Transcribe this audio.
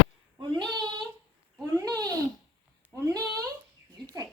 ഉണ്ണി, ഉണ്ണി, ഉണ്ണി, ഈ.